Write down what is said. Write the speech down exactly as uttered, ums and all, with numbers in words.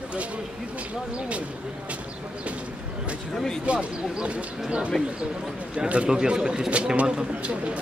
E da dove aspetti sta chiamata?